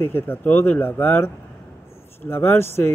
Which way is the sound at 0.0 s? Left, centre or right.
Left.